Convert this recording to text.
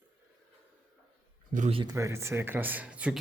Другі двері — це якраз цю.